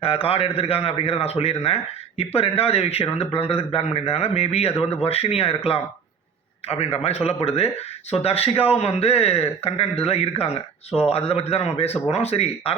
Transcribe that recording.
Card எடுத்திருக்காங்க அப்படிங்கிறத நான் சொல்லியிருந்தேன். இப்போ ரெண்டாவது எவிக்ஷன் வந்து பண்ணுறதுக்கு பிளான் பண்ணியிருந்தாங்க. மேபி அது வந்து வர்ஷினியாக இருக்கலாம் அப்படின்ற மாதிரி சொல்லப்படுது. ஸோ தர்ஷிகாவும் வந்து கண்டென்ட் இதில் இருக்காங்க. ஸோ அதை பற்றி தான் நம்ம பேச போகிறோம். சரி,